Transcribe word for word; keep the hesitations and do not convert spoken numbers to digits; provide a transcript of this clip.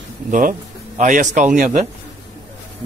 Да. А я сказал нет, да?